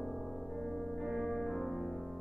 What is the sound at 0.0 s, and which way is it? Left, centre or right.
Music, centre.